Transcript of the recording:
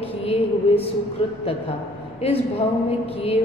किए हुए सुकृत तथा इस भव में किए।